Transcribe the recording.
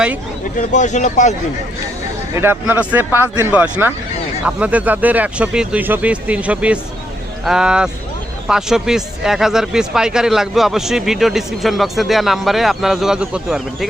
ভাই? এটার বয়স হলো 5 দিন। এটা আপনার হচ্ছে 5 দিন বয়স না? আপনাদের যাদের 100 piece, 200 piece, 300 piece, 500 piece, 1000 piece পাইকারি লাগবে, অবশ্যই ভিডিও ডিসক্রিপশন বক্সে দেওয়া নাম্বারে আপনারা যোগাযোগ করতে পারবেন, ঠিক।